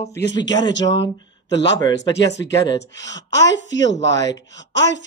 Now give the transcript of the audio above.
Yes, we get it, John. The lovers, but yes, we get it. I feel like